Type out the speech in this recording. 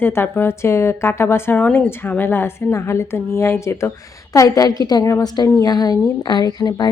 তারপর হচ্ছে কাটা বাছার অনেক ঝামেলা আছে, না হলে তো নেওয়াই যেত। তাই তো আর কি ট্যাংরা মাছটা নেওয়া হয়নি। আর এখানে।